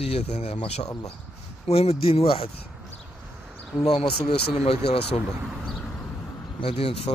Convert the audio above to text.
هنا ما شاء الله. المهم الدين واحد. اللهم صل وسلم على رسول الله. مدينة.